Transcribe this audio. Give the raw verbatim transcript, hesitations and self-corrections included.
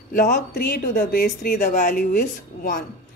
Log three to the base three, the value is one.